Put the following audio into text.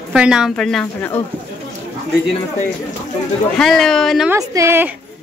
प्रणाम प्रणाम प्रणाम। ओ दीदी नमस्ते। हेलो नमस्ते।